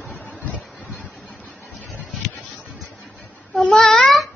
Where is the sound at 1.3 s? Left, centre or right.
Left.